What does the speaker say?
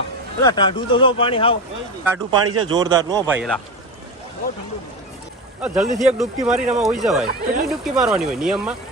એલા ટાઢું તો જો પાણી, હાવ ટાઢું પાણી છે જોરદાર નો ભાઈ. એલા જલ્દીથી એક ડૂબકી મારીને આમાં હોઈ જવાય. કેટલી ડૂબકી મારવાની હોય નિયમમાં?